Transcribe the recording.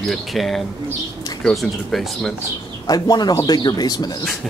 It can, goes into the basement. I want to know how big your basement is.